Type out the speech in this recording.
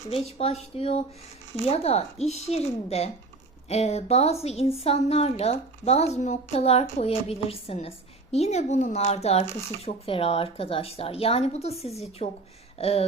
Süreç başlıyor ya da iş yerinde bazı insanlarla bazı noktalar koyabilirsiniz. Yine bunun ardı arkası çok ferah arkadaşlar. Yani bu da sizi çok